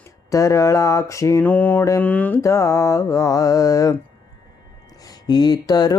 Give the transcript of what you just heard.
ತರಳಾಕ್ಷಿ ನೋಡೆಂದ. ಈ.